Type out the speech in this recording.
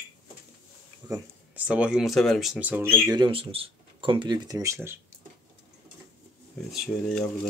Bakın sabah yumurta vermiştim sahurda, görüyor musunuz? Komple bitirmişler. Evet, şöyle yavrular.